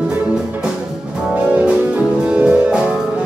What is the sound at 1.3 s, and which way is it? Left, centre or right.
Music, centre.